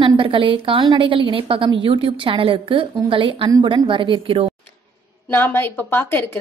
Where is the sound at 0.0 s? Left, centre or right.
Right.